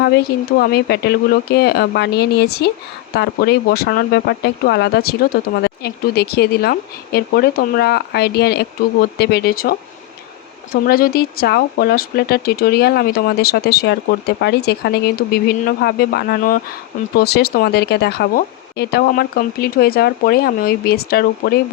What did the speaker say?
ভাবে কিন্তু আমি প্যাটেলগুলোকে বানিয়ে নিয়েছি। তারপরেই বসানোর ব্যাপারটা একটু আলাদা ছিল, তো তোমাদের একটু দেখিয়ে দিলাম। এরপরে তোমরা আইডিয়া একটু করতে পেরেছো। তোমরা যদি চাও পলাশ ফুলের টিউটোরিয়াল আমি তোমাদের সাথে শেয়ার করতে পারি, যেখানে কিন্তু বিভিন্নভাবে বানানোর প্রসেস তোমাদেরকে দেখাবো। এটাও আমার কমপ্লিট হয়ে যাওয়ার পরে আমি ওই বেসটার উপরে।